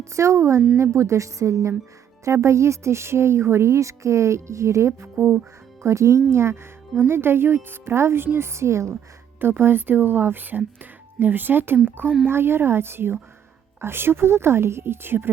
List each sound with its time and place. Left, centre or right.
0.0 s a woman's voice: right
5.1 s a woman's voice: right
5.8 s a woman's voice: right
6.3 s speech: right
7.1 s a woman's voice: right
9.4 s a woman's voice: right